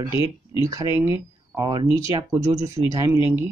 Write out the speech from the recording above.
Date लिखा रहेंगे और नीचे आपको जो जो सुविधाएं मिलेंगी।